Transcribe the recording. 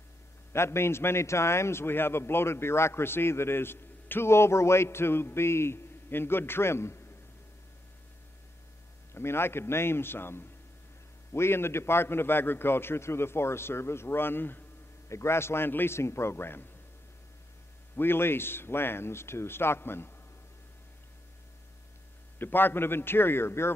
That means many times we have a bloated bureaucracy that is too overweight to be in good trim. I mean, I could name some. We in the Department of Agriculture, through the Forest Service, run a grassland leasing program. We lease lands to stockmen. Department of Interior, Bureau